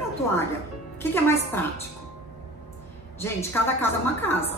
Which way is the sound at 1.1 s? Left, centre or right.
Centre.